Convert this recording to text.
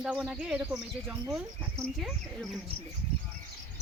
বৃন্দাবন আগে এরকম, এই যে জঙ্গল, এখন যে এরকম ছিল।